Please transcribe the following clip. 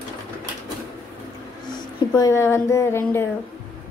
இப்போ இதை வந்து ரெண்டு.